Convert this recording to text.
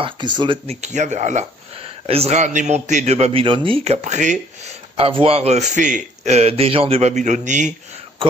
Kisolet Nekia Ve'ala. Ezra n'est monté de Babylonie qu'après avoir fait des gens de Babylonie.